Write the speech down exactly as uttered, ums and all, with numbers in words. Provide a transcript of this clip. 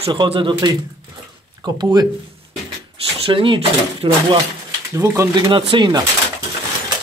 Przechodzę do tej kopuły strzelniczej, która była dwukondygnacyjna.